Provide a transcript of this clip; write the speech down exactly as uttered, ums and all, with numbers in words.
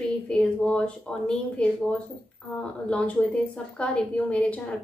Tree face wash और नीम face wash launch हुए थे। सबका रिव्यू मेरे चैनल।